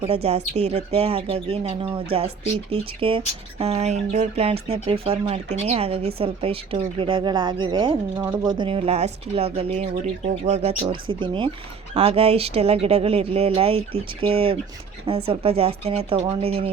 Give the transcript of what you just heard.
ಕೂಡ ಜಾಸ್ತಿ ಇರುತ್ತೆ. ಹಾಗಾಗಿ ನಾನು ಜಾಸ್ತಿ ಇತ್ತೀಚೆಗೆ ಇಂಡೋರ್ ಪ್ಲ್ಯಾಂಟ್ಸ್ನೇ ಪ್ರಿಫರ್ ಮಾಡ್ತೀನಿ. ಹಾಗಾಗಿ ಸ್ವಲ್ಪ ಇಷ್ಟು ಗಿಡಗಳಾಗಿವೆ, ನೋಡ್ಬೋದು ನೀವು. ಲಾಸ್ಟ್ ವ್ಲಾಗಲ್ಲಿ ಊರಿಗೆ ಹೋಗುವಾಗ ತೋರಿಸಿದ್ದೀನಿ. ಆಗ ಇಷ್ಟೆಲ್ಲ ಗಿಡಗಳಿರಲಿಲ್ಲ. ಇತ್ತೀಚೆಗೆ ಸ್ವಲ್ಪ ಜಾಸ್ತಿನೇ ತೊಗೊಂಡಿದ್ದೀನಿ.